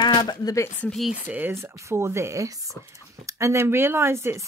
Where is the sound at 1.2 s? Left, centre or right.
Right.